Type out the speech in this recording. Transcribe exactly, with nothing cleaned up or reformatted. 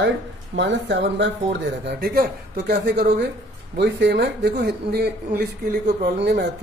Minus seven by four दे रखा है, ठीक है। तो कैसे करोगे, वही सेम है। देखो हिंदी इंग्लिश के लिए कोई प्रॉब्लम नहीं, मैथ।